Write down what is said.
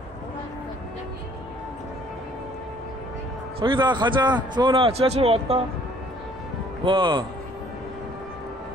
저기다 가자. 수원아, 지하철 왔다. 와.